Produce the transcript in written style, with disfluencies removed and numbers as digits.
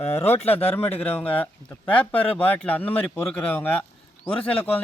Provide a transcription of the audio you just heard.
ரோட்டில் தர்மம் எடுக்கிறவங்க, இந்த பேப்பரு பாட்டில் அந்த மாதிரி பொறுக்கிறவங்க, ஒரு சில குழந்தை.